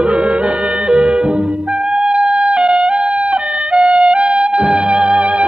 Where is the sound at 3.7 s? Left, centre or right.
Right.